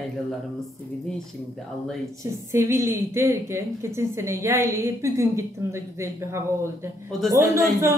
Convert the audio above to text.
Yaylalarımız seviliyor şimdi Allah için. Sevili derken geçen sene yaylaya bir gün gittim de güzel bir hava oldu. O da senden Ondan sonra.